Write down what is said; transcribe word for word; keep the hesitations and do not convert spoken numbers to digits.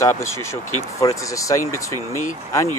Sabbaths you shall keep, for it is a sign between me and you.